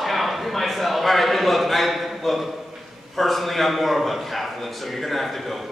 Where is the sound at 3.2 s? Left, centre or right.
Centre.